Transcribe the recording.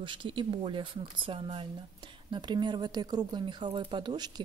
И более функционально. Например, в этой круглой меховой подушке.